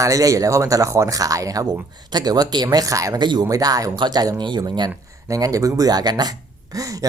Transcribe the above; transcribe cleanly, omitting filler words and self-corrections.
เรื่อยๆอยู่แล้วเพราะมันตัวละครขายนะครับผมถ้าเกิดว่าเกมไม่ขายมันก็อยู่ไม่ได้ผมเข้าใจตรงนี้อยู่เหมือนกันดังนั้นอย่าเพิ่งเบื่อกันนะ